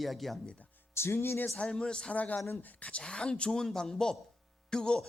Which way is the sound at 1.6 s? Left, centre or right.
Left.